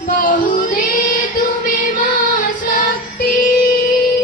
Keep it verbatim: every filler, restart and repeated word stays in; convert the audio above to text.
ବାହୁ ଦେ ତୁମେ ମା ଶକ୍ତି।